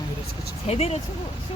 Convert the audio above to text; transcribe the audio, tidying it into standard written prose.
제대로.